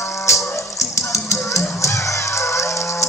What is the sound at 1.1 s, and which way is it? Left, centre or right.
Music, left.